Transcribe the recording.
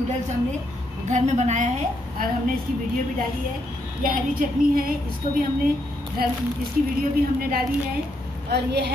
Noodles हमने घर में बनाया है और हमने इसकी वीडियो भी डाली है। ये हरी चटनी है, इसको भी हमने घर, इसकी वीडियो भी हमने डाली है। और ये है।